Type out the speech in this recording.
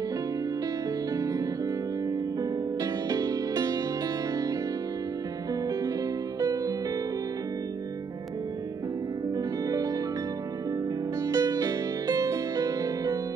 (no speech)